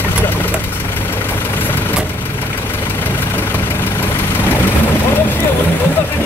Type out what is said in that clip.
Он вообще, он даже не